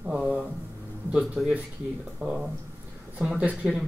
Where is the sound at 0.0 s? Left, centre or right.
Centre.